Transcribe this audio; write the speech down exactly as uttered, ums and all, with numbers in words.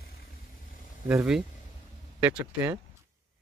इधर भी देख सकते हैं।